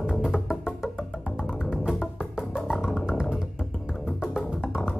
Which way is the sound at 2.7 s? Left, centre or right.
Centre.